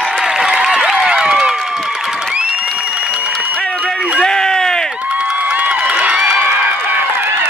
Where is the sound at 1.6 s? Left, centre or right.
Centre.